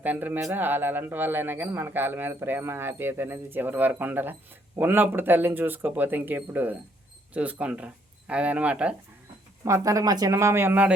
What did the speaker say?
తండ్రి మీద వాళ్ళు ఎలాంటి వాళ్ళైనా కానీ మనకు వాళ్ళ మీద ప్రేమ ఆప్యాయత అనేది చివరి వరకు ఉండాలి. ఉన్నప్పుడు తల్లిని చూసుకోకపోతే ఇంకెప్పుడు చూసుకుంటారు, అదనమాట. మొత్తానికి మా చిన్న మామయ్య ఉన్నాడు.